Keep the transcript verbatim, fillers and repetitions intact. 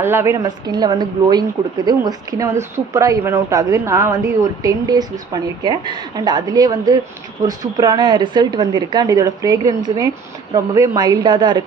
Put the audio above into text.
நல்லாவே நம்ம ஸ்கின்ல வந்து க்ளோயிங் கொடுக்குது. உங்கள் ஸ்கின்னை வந்து சூப்பராக ஈவன் அவுட் ஆகுது. நான் வந்து இது ஒரு ten days use பண்ணியிருக்கேன். அண்ட் அதிலே வந்து ஒரு சூப்பரான ரிசல்ட் வந்துருக்கு. அண்ட் இதோட ஃப்ரேக்ரன்ஸுமே ரொம்பவே மைல்டாக தான் இருக்குது.